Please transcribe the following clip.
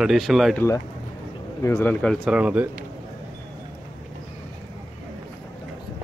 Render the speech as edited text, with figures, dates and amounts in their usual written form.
Traditional ആയിട്ടുള്ള New Zealand കൾച്ചറാണത്.